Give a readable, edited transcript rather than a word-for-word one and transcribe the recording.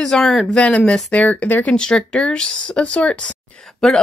Aren't venomous, they're constrictors of sorts. But